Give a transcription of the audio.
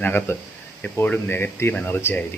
അതിനകത്ത് എപ്പോഴും negative energy ആയിരിക്കും.